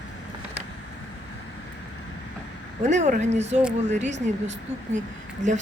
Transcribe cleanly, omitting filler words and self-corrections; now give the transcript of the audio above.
Вони організовували різні доступні для